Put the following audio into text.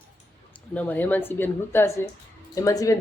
અને અમારે હેમાંશીબેન હુતા છે. હેમાંશીબેન.